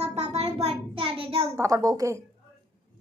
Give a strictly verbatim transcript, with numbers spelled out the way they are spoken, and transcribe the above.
পাপার বরটারে দাও। পাপার বউকে।